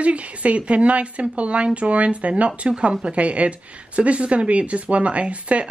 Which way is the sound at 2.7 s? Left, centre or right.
Right.